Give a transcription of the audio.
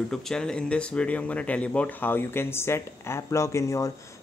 YouTube channel. In this video I'm going to tell you about how you can set AppLock in your